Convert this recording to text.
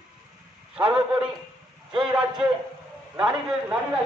সর্বোপরি যেই রাজ্যে নারীরা।